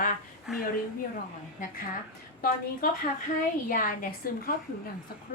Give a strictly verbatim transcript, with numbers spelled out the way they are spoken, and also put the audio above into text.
มีริ้วมีรอยนะคะ ตอนนี้ก็พักให้ยาเนี่ยซึมเข้าผิวหนังสักครู่